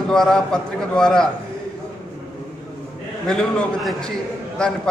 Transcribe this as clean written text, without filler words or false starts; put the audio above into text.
ద్వారా, పత్రిక ద్వారా వెలుగులోకి తెచ్చి దాన్ని.